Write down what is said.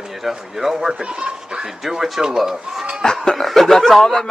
You don't work it if you do what you love. That's all that.